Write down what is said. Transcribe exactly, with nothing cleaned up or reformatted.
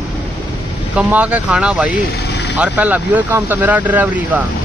कमा के खाना भाई। और पहला भी वही काम था मेरा ड्राइवरी का।